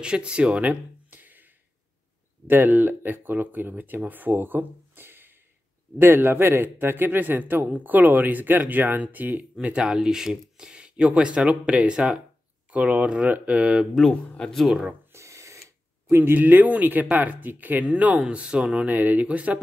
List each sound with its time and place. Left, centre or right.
0.0 s speech: centre
15.1 s a sound: right
16.1 s speech: right; by 18.9 s centre
18.9 s speech: right